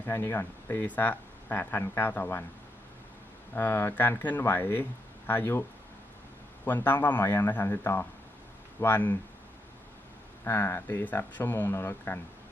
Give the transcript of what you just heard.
แค่นี้ก่อน ตีซะ8,900ต่อวัน การเคลื่อนไหวอายุ ควรตั้งเป้าหมายอย่างไร30ต่อวัน ตีสักชั่วโมงนึงแล้วกัน